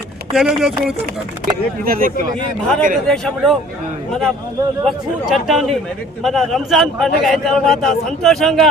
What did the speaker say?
తెలియజేసుకోవడం జరుగుతుంది. ఈ భారతదేశంలో మన వక్ఫ్ చట్టాన్ని మన రంజాన్ పండుగ అయిన తర్వాత సంతోషంగా.